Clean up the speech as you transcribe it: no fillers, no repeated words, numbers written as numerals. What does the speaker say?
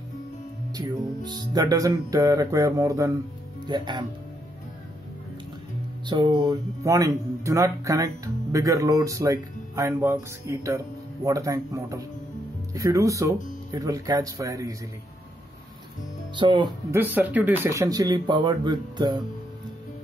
tubes that doesn't require more than the amp. So warning, do not connect bigger loads like iron box, heater, water tank motor. If you do so, it will catch fire easily. So this circuit is essentially powered with